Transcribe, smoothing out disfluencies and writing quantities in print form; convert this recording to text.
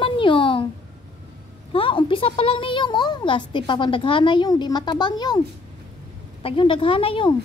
Man yung. Ha, umpisa pa lang niyong oh. Gasti pa pang daghana yung di matabang yung. Tag yung daghana yung.